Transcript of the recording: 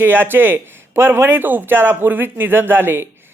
याचे परभणीत उपचारापूर्वीच निधन झाले.